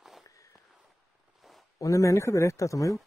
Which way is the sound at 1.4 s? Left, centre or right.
Centre.